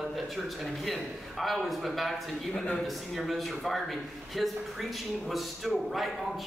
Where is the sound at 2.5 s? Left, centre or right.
Centre.